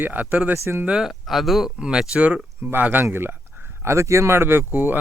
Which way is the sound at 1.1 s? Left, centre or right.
Centre.